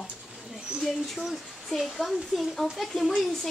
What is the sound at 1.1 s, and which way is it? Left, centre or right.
Speech, centre.